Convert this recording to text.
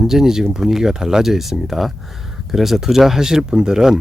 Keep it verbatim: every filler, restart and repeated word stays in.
완전히 지금 분위기가 달라져 있습니다. 그래서 투자하실 분들은